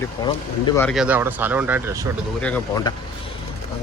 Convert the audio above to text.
പോകണം. വണ്ടി പാർക്ക് ചെയ്ത് അവിടെ സ്ഥലം ഉണ്ടായിട്ട് രക്ഷപ്പെട്ടു, ദൂരെ അങ്ങ് പോകണ്ട.